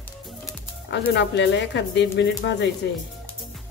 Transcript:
अजून आपल्याला 1-1.5 मिनिट भाजायचं आहे.